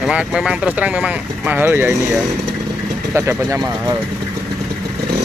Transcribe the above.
Memang terus terang memang mahal ya ini ya. Kita dapatnya mahal.